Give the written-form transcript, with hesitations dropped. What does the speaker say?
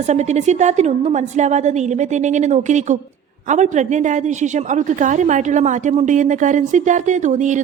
സമയത്തിന് സിദ്ധാർത്ഥിനൊന്നും മനസ്സിലാവാതെ നീലിമയെ തന്നെ ഇങ്ങനെ നോക്കി നിൽക്കും. അവൾ പ്രഗ്നന്റ് ആയതിനു ശേഷം അവൾക്ക് കാര്യമായിട്ടുള്ള മാറ്റമുണ്ട് എന്ന കാര്യം സിദ്ധാർത്ഥിന് തോന്നിയിരുന്നു.